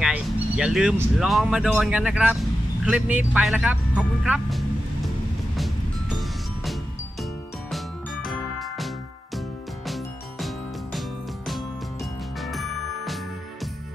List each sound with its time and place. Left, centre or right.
0.0 s speech: centre
5.6 s vehicle: centre
7.7 s music: centre